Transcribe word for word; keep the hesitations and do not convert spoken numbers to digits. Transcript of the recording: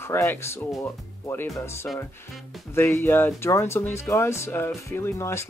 Cracks or whatever. So the uh, drones on these guys are fairly nicely.